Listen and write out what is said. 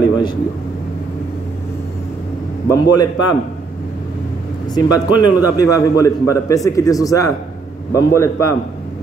Levanjil yo. Ban m bòlèt pa m. Si m pa t konnen nou t ap leve avè bòlèt, m pa t ap pèsekite sou sa. Ban m bòlèt pa m.